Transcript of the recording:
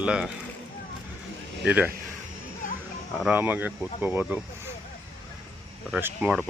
ಎಲ್ಲ ಇದೆ. ಆರಾಮಾಗಿ ಕೂತ್ಕೋಬೋದು, ರೆಸ್ಟ್ ಮಾಡ್ಬೋದು.